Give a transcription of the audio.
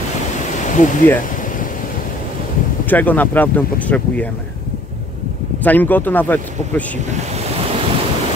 Bóg wie, czego naprawdę potrzebujemy, zanim Go o to nawet poprosimy.